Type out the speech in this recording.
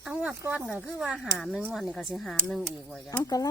เอางวดก่อนก็คือว่าหาหนึ่งงวดนี้ก็สิหาหนึ่งอีกว่าจ้ะ เอากะ